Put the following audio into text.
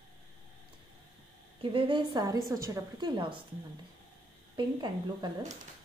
Give away saris వచ్చేటప్పటికి ఇలా వస్తుందండి, pink and blue colour.